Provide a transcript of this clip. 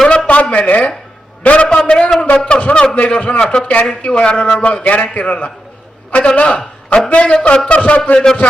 Develop ಆದ್ಮೇಲೆ ಒಂದು 10 ವರ್ಷನೋ 15 ವರ್ಷನೋ, ಅಷ್ಟೊತ್ತು ಗ್ಯಾರಂಟಿ ಯಾರು ಗ್ಯಾರಂಟಿ ಇರಲ್ಲ, ಆಯ್ತಲ್ಲ? 15, 10 ವರ್ಷ, 15 ವರ್ಷ.